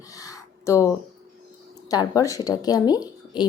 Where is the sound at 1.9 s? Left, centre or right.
Centre.